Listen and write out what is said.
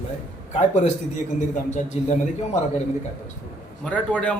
काय परिस्थिती एकंदरीत आमच्या जिल्ह्यामध्ये किंवा मराठवाड्यामध्ये काय परिस्थिती? मराठवाड्या.